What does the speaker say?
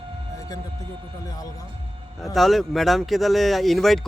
এখানকার থেকে টোটালি আলগা। তাহলে ম্যাডামকে তাহলে ইনভাইট।